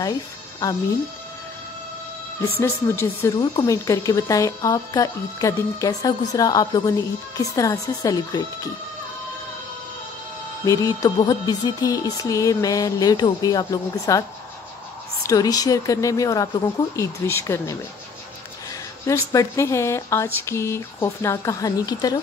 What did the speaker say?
Life, आमीन। Listeners, मुझे ज़रूर कमेंट करके बताएं आपका ईद का दिन कैसा गुजरा, आप लोगों ने ईद किस तरह से सेलिब्रेट की। मेरी ईद तो बहुत बिज़ी थी, इसलिए मैं लेट हो गई आप लोगों के साथ स्टोरी शेयर करने में और आप लोगों को ईद विश करने में। व्यूअर्स, बढ़ते हैं आज की खौफनाक कहानी की तरफ।